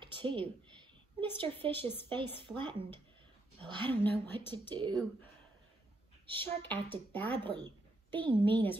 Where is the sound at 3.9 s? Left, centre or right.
Centre.